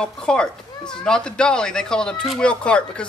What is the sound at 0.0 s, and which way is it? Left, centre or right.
Speech, centre.